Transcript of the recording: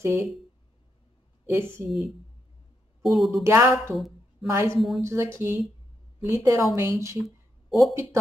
Ser esse pulo do gato, mas muitos aqui literalmente optando.